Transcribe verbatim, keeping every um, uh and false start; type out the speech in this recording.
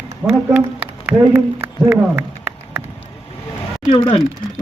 வணக்கம். ஜெய்ஹிந்த், ஜெய் பாரத். உடன்.